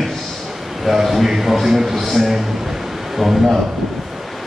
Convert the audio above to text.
That we continue to sing from now.